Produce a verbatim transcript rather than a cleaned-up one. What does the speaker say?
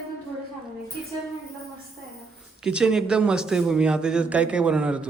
थोडं सांग, किचन म्हटलं मस्त आहे ना. किचन एकदम मस्त आहे भूमी. आता त्याच्यात काय काय बनवणार तू?